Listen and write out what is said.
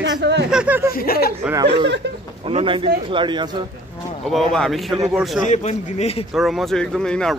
अनि हाम्रो अन्डर 19 खेलाडी यहाँ छ। अब हामी खेल्नुपर्छ, तर म चाहिँ एकदमै यिनीहरू।